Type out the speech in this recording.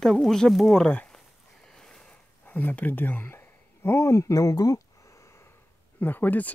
Это у забора она приделана. Вон на углу находится.